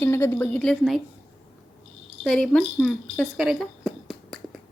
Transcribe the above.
कधी बघितलेच नाहीत तरी पण. कसं करायचं?